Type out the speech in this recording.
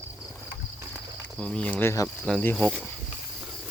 บ่มีหยังเลยครับหลังที่หก